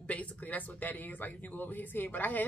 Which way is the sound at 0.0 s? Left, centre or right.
Left.